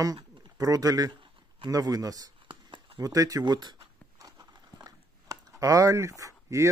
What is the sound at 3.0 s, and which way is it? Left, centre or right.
Speech, right.